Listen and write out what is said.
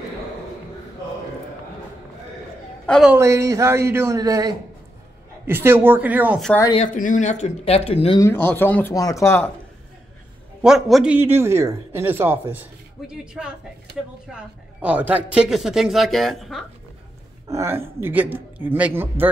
Hello, ladies. How are you doing today? You still working here on Friday afternoon afternoon? Oh, it's almost 1 o'clock. What do you do here in this office? We do traffic, civil traffic. Oh, it's like tickets and things like that? Uh-huh. All right. You make very